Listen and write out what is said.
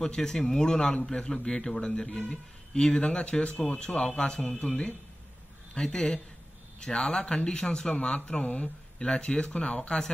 వచ్చేసి 3-4 ప్లేస్లో గేట్ ఇవ్వడం జరిగింది. ఈ విధంగా చేసుకోవచ్చు, అవకాశం ఉంటుంది. అయితే చాలా కండిషన్స్లో మాత్రం ఇలా చేసుకునే అవకాశాలు.